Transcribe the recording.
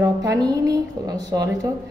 Panini, come al solito.